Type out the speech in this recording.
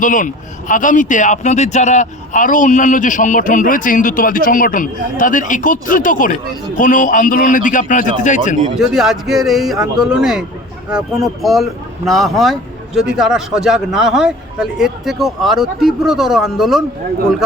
আন্দোলন আগামীতে আপনাদের যারা আরও অন্যান্য যে সংগঠন রয়েছে, হিন্দুত্ববাদী সংগঠন, তাদের একত্রিত করে কোনো আন্দোলনের দিকে আপনারা যেতে চাইছেন? যদি আজকের এই আন্দোলনে কোনো ফল না হয়, যদি তারা সজাগ না হয়, তাহলে এর থেকেও আরও তীব্রতর আন্দোলন কলকাতা।